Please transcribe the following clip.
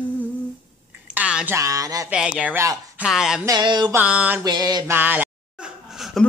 I'm trying to figure out how to move on with my life.